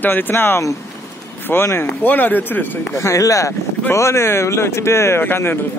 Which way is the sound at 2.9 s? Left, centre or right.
Left.